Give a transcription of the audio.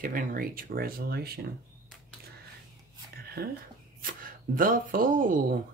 And reach resolution. The Fool.